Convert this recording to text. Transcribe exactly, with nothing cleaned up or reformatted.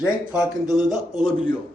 Renk farkındalığı da olabiliyor.